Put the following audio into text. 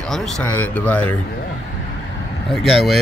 Other side of that divider. Yeah. That guy